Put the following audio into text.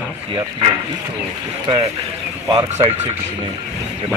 CRPL की, तो उस पर पार्क साइड से किसी ने।